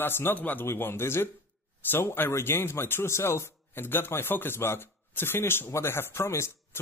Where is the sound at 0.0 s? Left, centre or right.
Left.